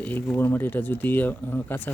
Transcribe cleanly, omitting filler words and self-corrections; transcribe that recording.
এই গোবর মাটিটা যদি কাঁচা।